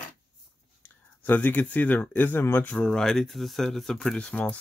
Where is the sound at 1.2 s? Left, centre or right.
Left.